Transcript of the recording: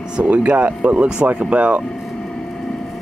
So we've got what looks like about